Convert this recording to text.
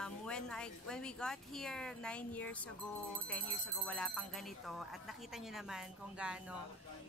When we got here 9 years ago, 10 years ago, wala pang ganito. At nakita nyo naman kung gaano.